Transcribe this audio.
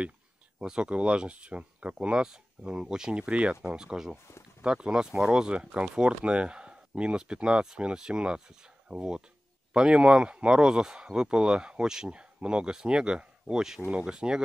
Высокой влажностью, как у нас, очень неприятно, вам скажу. Так у нас морозы комфортные, минус 15, минус 17. Вот. Помимо морозов выпало очень много снега, очень много снега.